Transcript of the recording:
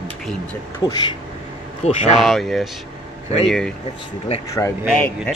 Pins that push up. Oh yes. See, that's the electromagnet.